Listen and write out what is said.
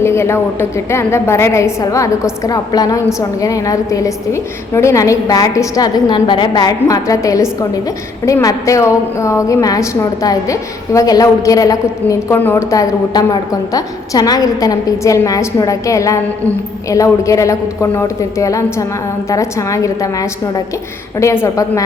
ಇಲ್ಲಿಗೆಲ್ಲ ಊಟಕ್ಕಿಟ್ಟೆ. ಅಂದರೆ ಬರೇ ರೈಸ್ ಅಲ್ವಾ, ಅದಕ್ಕೋಸ್ಕರ ಹಪ್ಳನೋ ಹಿಂಗೆ ಸೊಂಡಿಗೆನೋ ಏನಾದ್ರು ತೇಲಿಸ್ತೀವಿ. ನೋಡಿ, ನನಗೆ ಬ್ಯಾಟ್ ಇಷ್ಟ, ಅದಕ್ಕೆ ನಾನು ಬರೇ ಬ್ಯಾಟ್ ಮಾತ್ರ ತೇಲಿಸ್ಕೊಂಡಿದ್ದೆ. ನೋಡಿ, ಮತ್ತೆ ಹೋಗಿ ಹೋಗಿ ಮ್ಯಾಚ್ ನೋಡ್ತಾ ಇದ್ದೆ. ಇವಾಗೆಲ್ಲ ಹುಡುಗಿಯರೆಲ್ಲ ನಿಂತ್ಕೊಂಡು ನೋಡ್ತಾಯಿದ್ರು ಊಟ ಮಾಡ್ಕೊತ. ಚೆನ್ನಾಗಿರುತ್ತೆ ನಮ್ಮ PGಯಲ್ಲಿ ಮ್ಯಾಚ್ ನೋಡೋಕ್ಕೆ. ಎಲ್ಲ ಎಲ್ಲ ಹುಡುಗಿಯರೆಲ್ಲ ಕುತ್ಕೊಂಡು ನೋಡ್ತಿರ್ತೀವಲ್ಲ, ಒಂಥರ ಚೆನ್ನಾಗಿರುತ್ತೆ ಮ್ಯಾಚ್ ನೋಡೋಕ್ಕೆ. ನೋಡಿ, ಒಂದು ಸ್ವಲ್ಪ ಹೊತ್ತು.